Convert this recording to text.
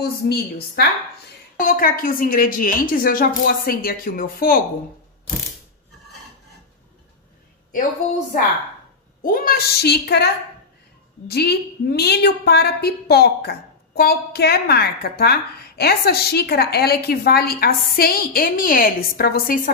Os milhos, tá? Vou colocar aqui os ingredientes, eu já vou acender aqui o meu fogo. Eu vou usar uma xícara de milho para pipoca, qualquer marca, tá? Essa xícara, ela equivale a 100 ml, para vocês